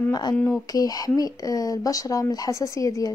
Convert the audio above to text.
كما انه كيحمي البشرة من الحساسية ديال.